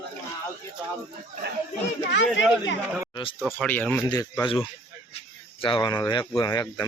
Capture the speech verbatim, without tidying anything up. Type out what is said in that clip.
રસ્તો ખોડિયાર મંદિર બાજુ જવાનો એકદમ.